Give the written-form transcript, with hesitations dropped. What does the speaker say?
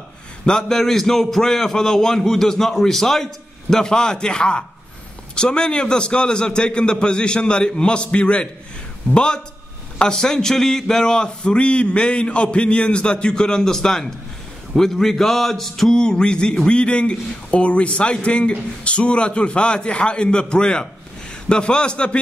That there is no prayer for the one who does not recite the Fatiha. So many of the scholars have taken the position that it must be read. But essentially there are three main opinions that you could understand with regards to reading or reciting Surah Al-Fatiha in the prayer. The first opinion